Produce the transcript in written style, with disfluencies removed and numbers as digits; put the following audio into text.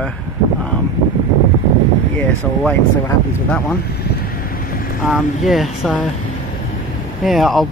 Yeah, so we'll wait and see what happens with that one. Yeah, so yeah, I'll